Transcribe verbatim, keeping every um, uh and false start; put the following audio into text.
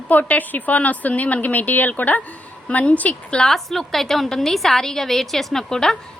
Imported chiffon వస్తుంది మనకి. Material కూడా మంచి క్లాస్ లుక్ అయితే ఉంటుంది. శారీగా వేర్ చేసినా కూడా.